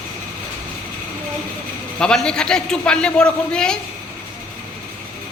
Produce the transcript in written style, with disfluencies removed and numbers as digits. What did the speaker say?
বাবার লেখাটা একটু পারলে বড় করবে।